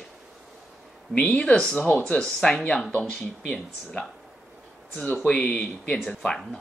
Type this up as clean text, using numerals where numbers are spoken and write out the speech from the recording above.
迷的时候，这三样东西变质了，智慧变成烦恼。